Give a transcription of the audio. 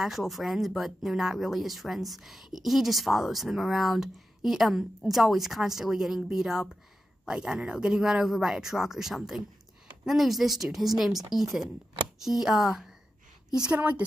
Actual friends, but they're not really his friends. He just follows them around. He's always constantly getting beat up. Like, I don't know, getting run over by a truck or something. And then there's this dude. His name's Ethan. He's kind of like the